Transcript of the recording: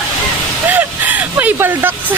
May baldak.